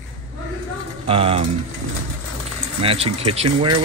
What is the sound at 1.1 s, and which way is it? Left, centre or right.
Speech, centre.